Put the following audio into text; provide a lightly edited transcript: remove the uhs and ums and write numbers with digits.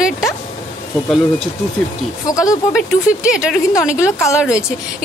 এটা ফোকালুর হচ্ছে 250। ফোকালুর পড়বে 250। এটারও কিন্তু অনেকগুলো কালার রয়েছে।